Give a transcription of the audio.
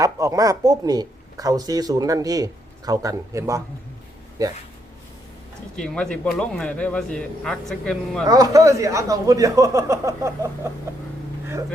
จับออกมาปุ๊บนี่ เข้า 40 ทันที เข้ากัน เห็นบ่ เนี่ย ที่จริงว่าสิบ่ลงให้เด้ ว่าสิอักซะเกินงวด เอา สิอักเอาผู้เดียว